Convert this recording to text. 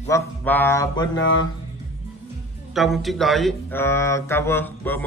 Vâng, và bên trong chiếc đáy cover.